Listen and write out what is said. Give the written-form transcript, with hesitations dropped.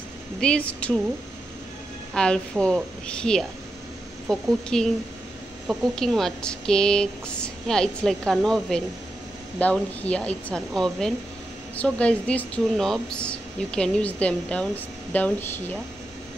These two are for here, for cooking what, cakes. Yeah, it's like an oven down here. It's an oven. So guys, these two knobs, you can use them down here.